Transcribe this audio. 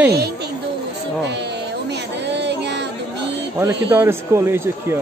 Tem do Homem-Aranha, do Mickey. Olha que da hora esse colete aqui, ó.